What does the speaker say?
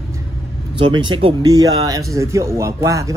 Rồi mình sẽ cùng đi, em sẽ giới thiệu qua cái.